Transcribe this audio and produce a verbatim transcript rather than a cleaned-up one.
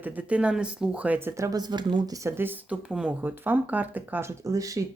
Дитина не слухається, треба звернутися десь з допомогою. От вам карти кажуть, лишіть.